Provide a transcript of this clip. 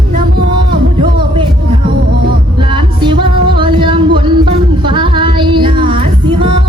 นะโมพุทโธเป็นเขา หลานสิเว้าเรื่องบุญบั้งไฟ หลานสิเว้า